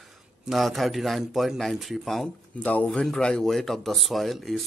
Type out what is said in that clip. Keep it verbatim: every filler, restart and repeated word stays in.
uh, thirty-nine point nine three pound. The oven dry weight of the soil is